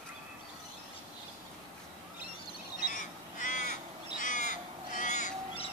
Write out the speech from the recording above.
(no speech)